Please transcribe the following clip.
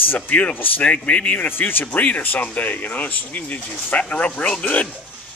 This is a beautiful snake, maybe even a future breeder someday, you know. You fatten her up real good.